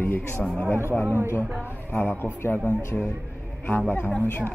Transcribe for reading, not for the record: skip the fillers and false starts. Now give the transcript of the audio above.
یک ثانیه، ولی خب الان اینجا توقف کردن که هموطنانشون.